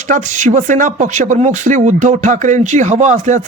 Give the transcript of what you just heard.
महाराष्ट्रात शिवसेना पक्षप्रमुख श्री उद्धव ठाकरेंची हवा असल्याचं.